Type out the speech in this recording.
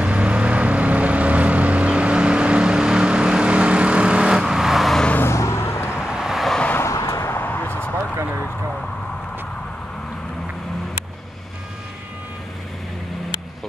There's a spark under his car.